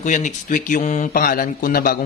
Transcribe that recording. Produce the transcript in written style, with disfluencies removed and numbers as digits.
Ko yan next week yung pangalan ko na bagong.